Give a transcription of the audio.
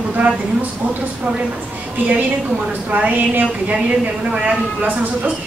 Computadora tenemos otros problemas que ya vienen como nuestro ADN o que ya vienen de alguna manera vinculados a nosotros.